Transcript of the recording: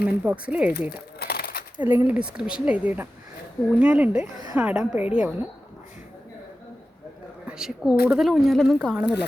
Comment ബോക്സിൽ എഴുതിയിടാം, അല്ലെങ്കിൽ ഡിസ്ക്രിപ്ഷനിൽ എഴുതിയിടാം. ഊഞ്ഞാലുണ്ട്, ആടാൻ പേടിയാവുന്നു. പക്ഷെ കൂടുതൽ ഊഞ്ഞാലൊന്നും കാണുന്നില്ല.